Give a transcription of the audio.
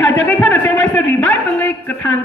Khaijagwi phano tei waisa revive wngwi kwthang.